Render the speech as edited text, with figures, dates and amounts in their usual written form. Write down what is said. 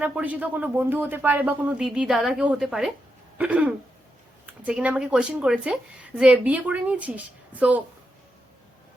পরিচিত কোনো বন্ধু হতে পারে বা কোনো দিদি দাদা কেউ হতে পারে, যে কিনা আমাকে কোয়েশ্চেন করেছে যে বিয়ে করে নিয়েছিস? সো।